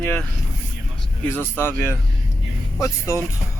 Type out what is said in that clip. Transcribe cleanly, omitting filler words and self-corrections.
I zostawię. Chodź stąd.